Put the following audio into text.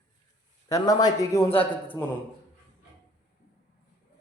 त्यांना माहिती घेऊन जातातच म्हणून.